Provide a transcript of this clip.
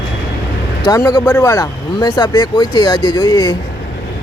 જામનગર બરવાળા હંમેશા પેક હોય છે, આજે જોઈએ.